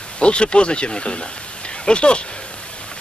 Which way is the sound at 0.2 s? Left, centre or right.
Left.